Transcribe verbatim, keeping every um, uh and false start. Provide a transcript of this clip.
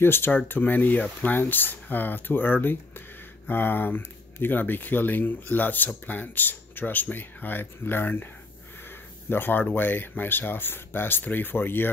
You start too many uh, plants uh, too early, um, you're gonna be killing lots of plants. Trust me, I've learned the hard way myself past three, four years.